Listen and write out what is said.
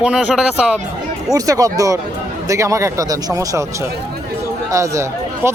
1500 টাকা উঠছে কত দূর? দেখি আমাকে একটা দেন, সমস্যা হচ্ছে। আচ্ছা, কত?